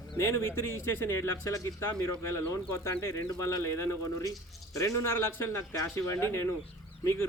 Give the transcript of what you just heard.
నేను with registration 7 లక్షలకి ఇస్తా. మీరు ఒకవేళ లోన్ కొత్త అంటే రెండు బండ్లలో ఏదైనా కొనుర్రి. 2.5 లక్షలు నాకు క్యాష్ ఇవ్వండి, నేను మీకు.